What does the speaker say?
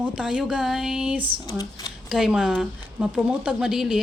Tayo, guys. Kay ma-promote tag madili.